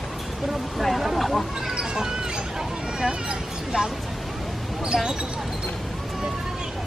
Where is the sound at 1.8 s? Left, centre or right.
Centre.